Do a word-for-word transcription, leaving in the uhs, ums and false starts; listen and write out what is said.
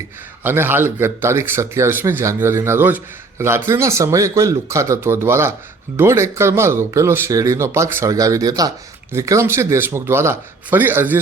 અને હાલ ગત તારીખ સત્યાવીસમી જાન્યુઆરીના રોજ રાત્રિના સમયે કોઈ લુખ્ખા તત્વો દ્વારા દોઢ એકરમાં રોપેલો શેરડીનો પાક સળગાવી દેતા વિક્રમસિંહ દેશમુખ દ્વારા ફરી અરજી.